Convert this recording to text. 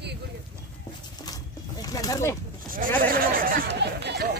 धरले.